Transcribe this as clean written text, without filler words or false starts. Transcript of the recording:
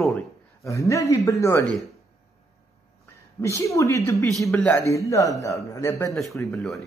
هنا اللي يبلعوا عليه، ماشي منير دبيش يبلع عليه، لا لا، على بالنا شكون يبلعوا عليه.